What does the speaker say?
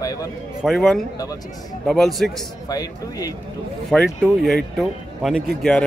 51 51 66 66 5282. 5282. పనికి గ్యారెంటీ.